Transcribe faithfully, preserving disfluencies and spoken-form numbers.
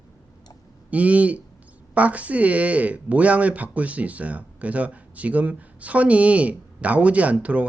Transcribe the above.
이 박스의 모양을 바꿀 수 있어요. 그래서 지금 선이 나오지 않도록.